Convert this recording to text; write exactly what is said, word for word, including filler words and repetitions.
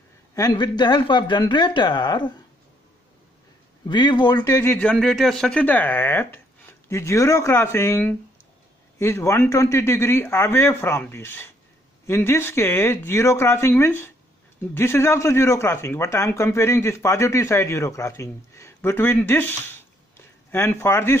And with the help of generator, V voltage is generated such that the zero crossing is one hundred twenty degree away from this. In this case, zero crossing means this is also zero crossing, but I am comparing this positive side zero crossing between this and for this.